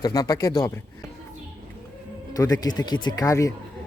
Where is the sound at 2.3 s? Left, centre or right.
Centre.